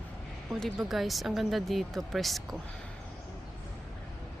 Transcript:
O, di ba guys, ang ganda dito, presko.